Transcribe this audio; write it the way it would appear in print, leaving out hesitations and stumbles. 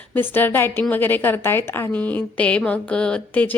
Mister dieting वगैरे करतायत आणि ते मग ते जे.